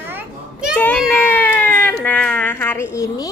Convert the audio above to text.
Channel. Nah, hari ini